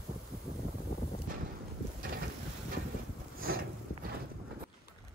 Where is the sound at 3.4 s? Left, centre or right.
Right.